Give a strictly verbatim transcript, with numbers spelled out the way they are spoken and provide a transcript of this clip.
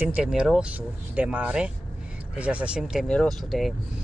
Simte mirosul de mare, deja se simte mirosul de.